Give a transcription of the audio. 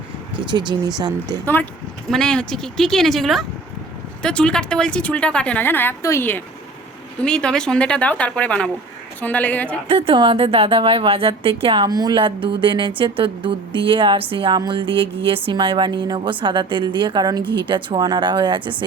কিছু জিনিস আনতে। তোমার মানে হচ্ছে কি কি কি এনেছে এগুলো? তো চুল কাটতে বলছি, চুলটাও কাটে না জানো, এত ইয়ে। তুমি তবে সন্ধ্যেটা দাও, তারপরে বানাবো, সন্ধ্যা লেগে গেছে। তো তোমাদের দাদাভাই বাজার থেকে আমুল আর দুধ এনেছে, তো দুধ দিয়ে আর সেই আমুল দিয়ে গিয়ে সিমাই বানিয়ে নেবো সাদা তেল দিয়ে, কারণ ঘিটা ছোঁয়া নাড়া হয়ে আছে।